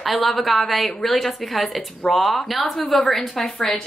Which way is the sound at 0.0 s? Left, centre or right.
Centre.